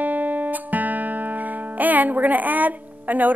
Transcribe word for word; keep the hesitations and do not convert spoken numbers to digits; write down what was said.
And we're gonna add a note.